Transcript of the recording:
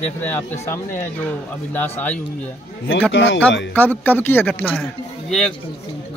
देख रहे हैं आपके सामने है जो अभी लाश आई हुई है। ये घटना कब की यह घटना है? ये।